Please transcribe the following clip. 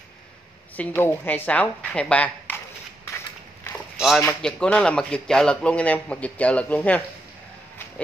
Shingu 26 23. Rồi mặt giật của nó là mặt giật trợ lực luôn anh em, mặt giật trợ lực luôn ha.